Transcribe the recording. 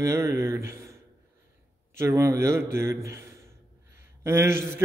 The other dude. Should have went with the other dude. And it's just.